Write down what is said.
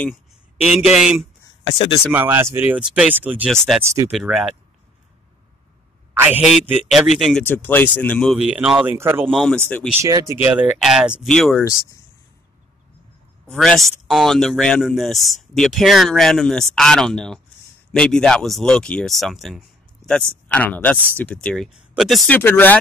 Endgame, I said this in my last video, it's basically just that stupid rat. I hate that everything that took place in the movie and all the incredible moments that we shared together as viewers rest on the randomness, the apparent randomness. I don't know. Maybe that was Loki or something. That's, I don't know. That's a stupid theory. But the stupid rat.